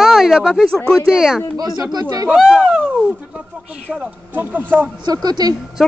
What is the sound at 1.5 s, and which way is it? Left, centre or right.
Speech, right.